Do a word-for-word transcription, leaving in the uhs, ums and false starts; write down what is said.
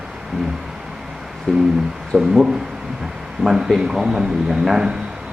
นี่สิ่งสมมุติ มันเป็นของมันอยู่อย่างนั้น